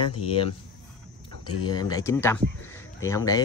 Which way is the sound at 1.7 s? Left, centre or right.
Centre.